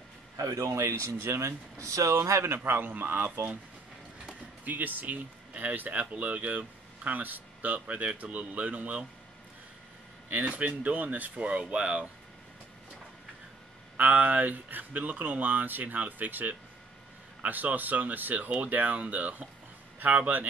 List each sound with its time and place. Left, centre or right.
0.5 s speech: right
2.5 s speech: right
4.6 s speech: right
7.8 s speech: right
10.3 s speech: right
11.3 s speech: right
13.9 s speech: right